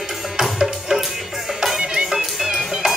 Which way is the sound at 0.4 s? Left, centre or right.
Centre.